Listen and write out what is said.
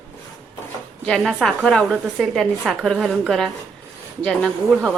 ज्यांना साखर आवडत असेल त्यांनी साखर घालून करा, ज्यांना गूळ हवा.